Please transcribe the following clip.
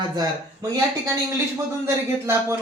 1000. मग या ठिकाणी इंग्लिश मधून जर घेतला आपण.